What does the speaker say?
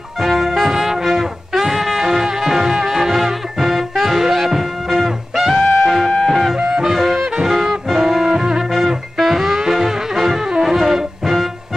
(no speech)